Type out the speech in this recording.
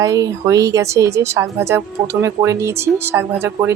হয়েই গেছে। এই যে শাক ভাজা প্রথমে করে নিয়েছি, শাক ভাজা করে।